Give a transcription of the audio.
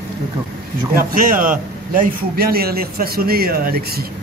D'accord. Et après, là, il faut bien les refaçonner, Alexis.